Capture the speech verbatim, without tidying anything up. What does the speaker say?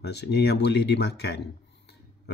Maksudnya yang boleh dimakan.